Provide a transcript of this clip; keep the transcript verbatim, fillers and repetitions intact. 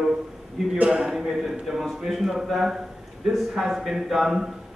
Give you an animated demonstration of that. This has been done.